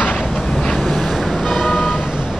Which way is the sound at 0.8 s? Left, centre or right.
Centre.